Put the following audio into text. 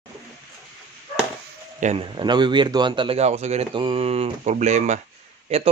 Yan, nawiwirduhan talaga ako sa ganitong problema. Ito.